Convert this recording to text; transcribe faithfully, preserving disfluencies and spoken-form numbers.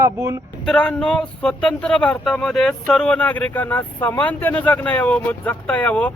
राबून. मित्रांनो, स्वतंत्र भारतामध्ये सर्व नागरिकांना समानतेनं जगणं यावं, जगता यावं.